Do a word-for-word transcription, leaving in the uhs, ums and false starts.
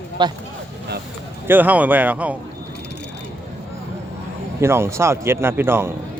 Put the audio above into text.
ไป ครับ เจอเฮาไปแล้วเฮา พี่น้องเศร้าเจ็ดนะพี่น้อง